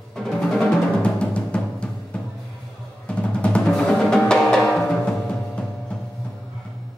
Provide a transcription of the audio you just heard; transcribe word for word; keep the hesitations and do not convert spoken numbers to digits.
(no speech)